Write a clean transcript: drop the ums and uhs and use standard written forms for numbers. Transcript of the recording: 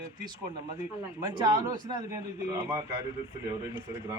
తీసుకోండి అమ్మ. అది మంచి ఆలోచన. అది నేను ఇది గ్రామ కార్యదర్శులు ఎవరైనా సరే గ్రామ.